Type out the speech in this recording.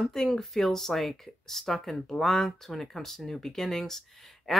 Something feels like stuck and blocked when it comes to new beginnings.